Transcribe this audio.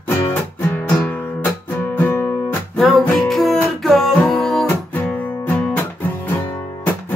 Now we could go.